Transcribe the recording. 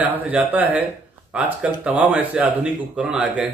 यहाँ से जाता है। आजकल तमाम ऐसे आधुनिक उपकरण आ गए।